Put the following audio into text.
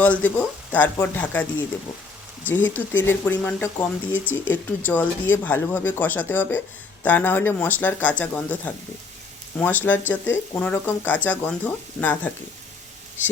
জল দেব, তারপর ঢাকা দিয়ে দেব। যেহেতু তেলের পরিমাণটা কম দিয়েছি, একটু জল দিয়ে ভালোভাবে কষাতে হবে, তা না হলে মশলার কাঁচা গন্ধ থাকবে। মশলার যাতে কোনো রকম কাঁচা গন্ধ না থাকে।